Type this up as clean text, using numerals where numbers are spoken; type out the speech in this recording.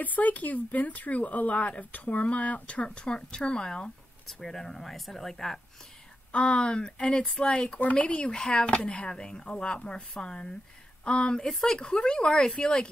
It's like you've been through a lot of turmoil. It's weird. I don't know why I said it like that. And it's like, or maybe you have been having a lot more fun. It's like whoever you are, I feel like